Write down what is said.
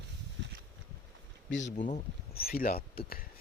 Biz bunu file attık.